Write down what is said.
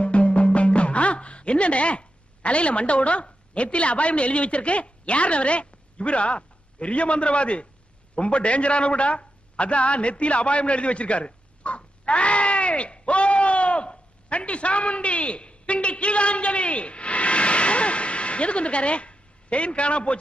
என்னண்ணே தலையில மண்டை ஓடும், நெத்தியில அபாயம்னு எழுதி வச்சிருக்கு. யார் அவரு? இவரா பெரிய மந்திரவாதி, ரொம்ப டேஞ்சரானவடா. அதான் நெத்தியில அபாயம்னு எழுதி வச்சிருக்காரு. ஓ சண்டி சாமுண்டி கிண்டி கீதாஞ்சலி. எதுக்கு வந்திருக்காரு? செயின் காணாம போச்சு.